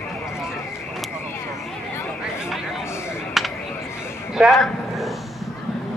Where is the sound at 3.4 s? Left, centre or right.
Centre.